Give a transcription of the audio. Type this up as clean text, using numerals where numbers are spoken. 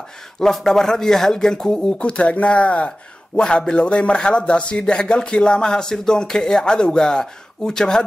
lafdhabaradii halganku uu ku taagnaa. Waxaa bilowday marxaladaasi dhexgalkii laamaha sirdoonka ee cadowga uu jabhadda.